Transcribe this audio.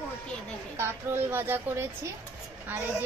কাঁকরোল ভাজা করেছি, আর এই যে।